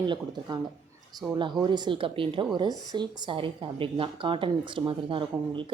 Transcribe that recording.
கொடுத்துருக்காங்க. So Lahori silk அப்படின்ற ஒரு silk saree fabric தான். காட்டன் மிக்ஸ்டு மாதிரி தான் இருக்கும் உங்களுக்கு.